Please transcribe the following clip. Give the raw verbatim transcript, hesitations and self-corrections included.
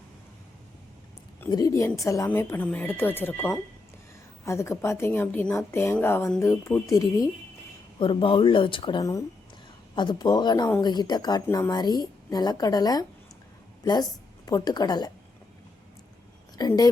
Ingredients எல்லாமே இப்போ நம்ம எடுத்து வச்சுருக்கோம். அதுக்கு பார்த்திங்க அப்படின்னா தேங்காய் வந்து பூத்திருவி ஒரு பவுலில் வச்சுக்கிடணும். அது போக நான் உங்ககிட்ட காட்டின மாதிரி நிலக்கடலை ப்ளஸ் பொட்டுக்கடலை ரெண்டையும்.